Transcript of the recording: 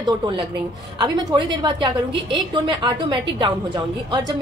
दो टोन लग रही हूँ। अभी मैं थोड़ी देर बाद क्या करूंगी, एक टोन में ऑटोमेटिक डाउन हो जाऊंगी और जब।